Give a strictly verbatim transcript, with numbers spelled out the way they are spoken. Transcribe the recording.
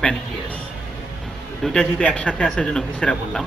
Pancreas. দুইটা যেহেতু একসাথে আছে জন্য ভিসেরা বললাম।